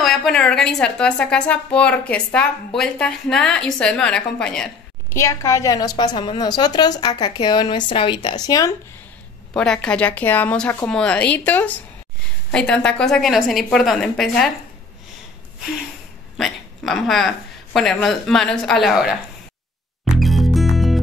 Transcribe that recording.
Voy a poner a organizar toda esta casa porque está vuelta nada y ustedes me van a acompañar. Y acá ya nos pasamos nosotros, acá quedó nuestra habitación. Por acá ya quedamos acomodaditos. Hay tanta cosa que no sé ni por dónde empezar. Bueno, vamos a ponernos manos a la obra.